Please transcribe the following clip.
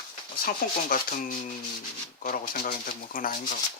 상품권 같은 거라고 생각했는데 뭐 그건 아닌 것 같고.